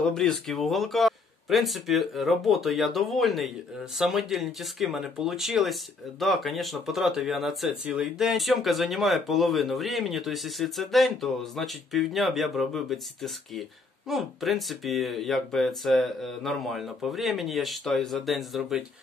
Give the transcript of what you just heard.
Обрізки уголка. В принципі, роботою я довольний, самодільні тиски в мене получились. Да, конечно, потратив я на це цілий день. Съёмка займає половину времени, то есть, якщо це день, то значить півдня б я б робив би ці тиски. Ну, в принципі, якби це нормально по времени, я считаю, за день зробити.